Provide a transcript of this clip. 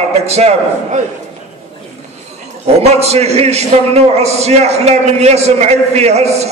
تكساب. وما تصيحيش ممنوع الصياح، لا من يسمعك في هز.